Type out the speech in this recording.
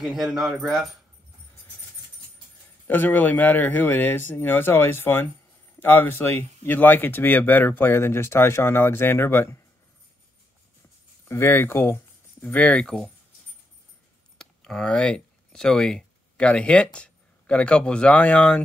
Can hit an autograph. Doesn't really matter who it is. You know, it's always fun. Obviously, you'd like it to be a better player than just Ty-Shon Alexander, but very cool. Very cool. All right. So we got a hit. Got a couple Zion.